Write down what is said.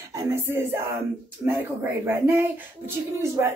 And this is medical grade Retin-A, but you can use